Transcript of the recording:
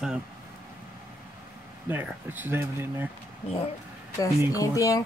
There, I should have it in there. Yeah. That's Indian corn.